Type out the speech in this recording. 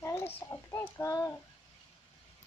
Należy od tego.